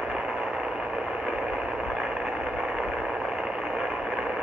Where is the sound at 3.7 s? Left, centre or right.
Centre.